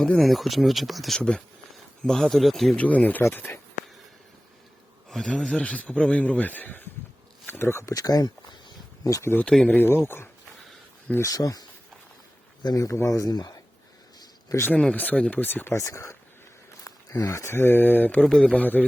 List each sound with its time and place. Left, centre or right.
0.2 s speech: centre
2.7 s speech: centre
5.0 s a man's voice: centre; by 7.9 s left
7.9 s a sound: left
9.4 s a man's voice: centre
9.7 s speech: left
11.2 s speech: left
12.6 s speech: left
14.7 s speech: centre
15.7 s speech: left
18.2 s a man's voice: centre